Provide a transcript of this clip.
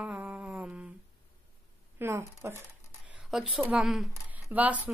No, odsuwam was.